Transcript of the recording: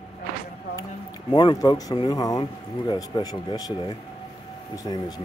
Are we gonna call him? Morning, folks from New Holland. We got a special guest today. His name is